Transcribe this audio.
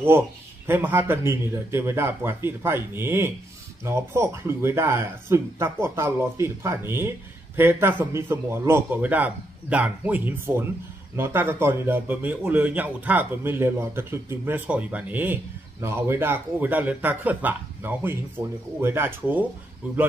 ဝီ ဖဲမဟါတနံၤန့ၣ်ဒီး တဲဝဲဒၣ်ပှၤသ့ၣ်တဖၣ်အံၤန့ၣ် ဖီၣ်ချုးဝဲဒၣ်သုးတၢ်ပီးတၢ်လီသ့ၣ်တဖၣ်န့ၣ် ဖဲတၢ်သမံသမိးအလီၢ်ကိးဝဲဒၣ် ด่านห้วยหินฝน တၢ်တတီၤန့ၣ်ဒီး ပမ့ၢ်အိၣ်လၢညၣ်အူထၣ် ပမ့ၢ်လဲၤလီၤတချုးတုၤမဲဆီးအံၤဘၣ်န့ၣ် အဝဲဒၣ်ကအိၣ်ဝဲဒၣ်လၢတၢ်ခၢၣ်သး ห้วยหินฝน န့ၣ် ကအိၣ်ဝဲဒၣ်ဆိ ဝံၤဘျီ